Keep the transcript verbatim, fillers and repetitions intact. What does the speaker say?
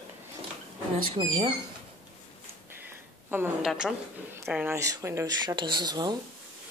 And let's come in here. My mum and dad's room. Very nice window shutters as well.